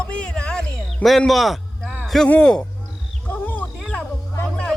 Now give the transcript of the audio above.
บี้นะเนี่ย แม่นบ่ จ้า คือฮู้ ก็ฮู้ติล่ะ เบิ่งแล้ว